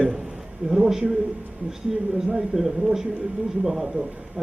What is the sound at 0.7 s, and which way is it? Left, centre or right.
Speech, centre.